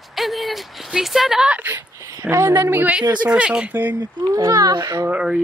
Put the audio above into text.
And then we set up, and then we wait for the click. Or something, or.